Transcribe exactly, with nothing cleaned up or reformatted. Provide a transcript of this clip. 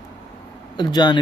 الجانب.